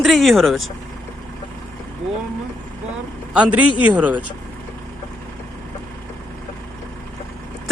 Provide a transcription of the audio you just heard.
Андрій Ігорович. Бомбар. Андрій Ігорович.